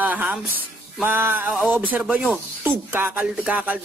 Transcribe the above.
Humps, ma-observe nyo, tug, kakal.